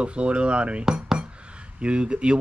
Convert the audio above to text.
Florida lottery. You.